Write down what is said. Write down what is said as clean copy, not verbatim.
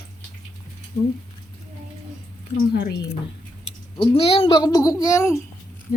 Oh. Parang harina. Huwag na yan, baka bugok yan.